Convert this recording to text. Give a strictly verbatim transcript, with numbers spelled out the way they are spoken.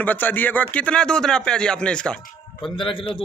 बच्चा दिए को कितना दूध नापा जी आपने इसका? पंद्रह किलो।